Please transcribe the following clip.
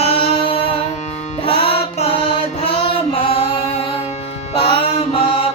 ধা পা ধা মা পা মা।